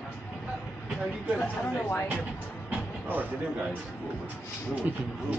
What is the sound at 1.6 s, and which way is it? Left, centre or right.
Speech, left.